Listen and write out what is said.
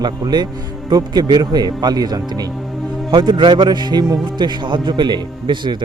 খুলে টপকে বের হয়ে পালিয়ে যান তিনি। হয়তো ড্রাইভারের সেই মুহূর্তে সাহায্য পেলে বেঁচে যেতে।